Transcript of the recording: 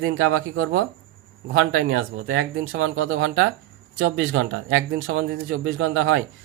দিনকে আবার কী করবো? ঘন্টায় নিয়ে আসবো। তো একদিন সমান কত ঘন্টা? 24 ঘন্টা। একদিন সমান যদি 24 ঘন্টা হয়।